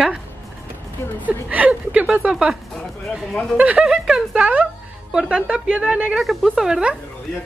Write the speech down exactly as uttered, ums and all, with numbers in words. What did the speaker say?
¿Qué pasó, pa? ¿Cansado? Por tanta piedra negra que puso, ¿verdad?